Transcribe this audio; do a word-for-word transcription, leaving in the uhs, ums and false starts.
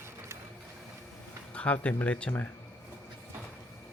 ข้าวเต็มเมล็ดใช่ไหม